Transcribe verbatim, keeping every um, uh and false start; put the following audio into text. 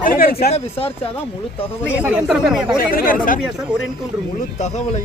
கிட்ட விசாரிச்சாதான் முழு தகவல். எத்தனை பேர்? ஒரு என்கவுண்டர், முழு தகவலை.